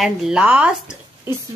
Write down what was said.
And last इस।